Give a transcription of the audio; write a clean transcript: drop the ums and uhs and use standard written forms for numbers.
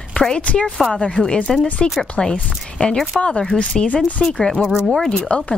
Pray to your Father who is in the secret place, and your Father who sees in secret will reward you openly.